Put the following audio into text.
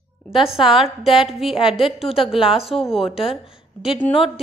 The salt that we added to the glass of water did not